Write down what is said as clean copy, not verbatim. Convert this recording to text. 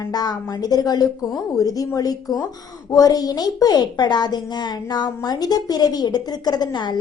மனிதர்களுக்கும் உறுதிமொழிக்கும் ஒரு இணைப்பு ஏற்படாதுங்க. நாம் மனித பிறவி எடுத்திருக்கிறதுனால.